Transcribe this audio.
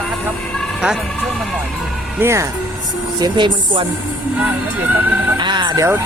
ครับ ฮะ เครื่องมันหน่อย เนี่ย เสียงเพลงมันกวน ใช่แล้วเดี๋ยวแป๊บนึงนะครับ เดี๋ยว